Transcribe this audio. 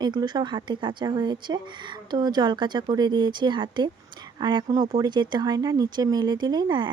এগুলো সব হাতে কাচা হয়েছে, তো জল কাচা করে দিয়েছি হাতে। আর এখন ওপরে যেতে হয় না, নিচে মেলে দিলেই না।